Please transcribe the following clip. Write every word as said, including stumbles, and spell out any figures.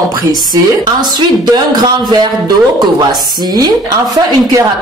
Pressé. Ensuite, d'un grand verre d'eau que voici. Enfin, une cuillère à